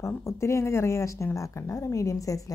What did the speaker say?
അപ്പം ഒത്തിരി അങ്ങ് ചെറിയ കഷ്ണങ്ങളാക്കണ്ട, ഒരു മീഡിയം സൈസിൽ.